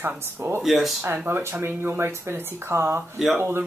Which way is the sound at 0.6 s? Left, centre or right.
Centre.